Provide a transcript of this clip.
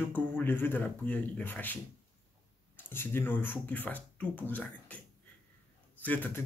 Que vous vous levez de la prière, il est fâché. Il se dit non, il faut qu'il fasse tout pour vous arrêter. Vous êtes en train